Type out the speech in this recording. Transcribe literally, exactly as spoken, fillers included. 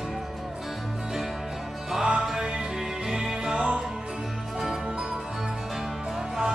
I may be in Alton.